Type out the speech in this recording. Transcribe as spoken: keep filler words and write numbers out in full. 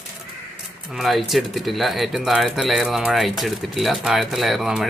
നമ്മൾ അഴിച്ചെടുത്തിട്ടില്ല. ഏറ്റവും താഴത്തെ ലെയർ നമ്മൾ അഴിച്ചെടുത്തിട്ടില്ല. താഴത്തെ ലെയർ നമ്മൾ.